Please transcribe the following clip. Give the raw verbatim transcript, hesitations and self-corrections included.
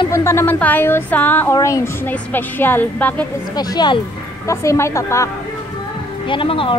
Punta naman tayo sa orange na special. Bakit special? Kasi may tatak. Yan ang mga